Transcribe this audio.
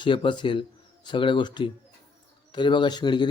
Shape असेल, सगळ्या गोष्टी. तरी बघा शिंगडी किती.